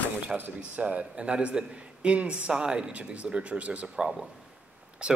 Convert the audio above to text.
Thing which has to be said, and that is that inside each of these literatures there's a problem. So